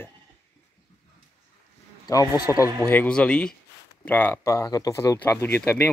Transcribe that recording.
Então eu vou soltar os borregos ali, pra eu tô fazendo o trato do dia também.